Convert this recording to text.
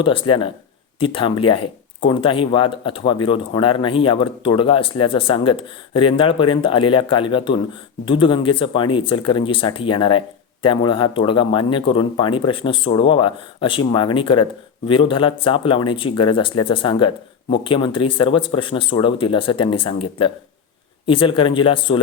होत असल्यानं ती थांबली आहे. कोणताही वाद अथवा विरोध होणार नाही यावर तोडगा असल्याचं सांगत रेंदाळपर्यंत आलेल्या कालव्यातून दूधगंगेचं पाणी इचलकरंजीसाठी येणार आहे. त्यामुळं हा तोडगा मान्य करून पाणी प्रश्न सोडवावा अशी मागणी करत विरोधाला चाप लावण्याची गरज असल्याचं सांगत मुख्यमंत्री सर्वच प्रश्न सोडवतील असं त्यांनी सांगितलं. इचलकरंजीला सोलर.